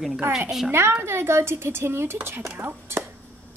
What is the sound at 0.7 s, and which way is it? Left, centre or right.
A woman's voice, right.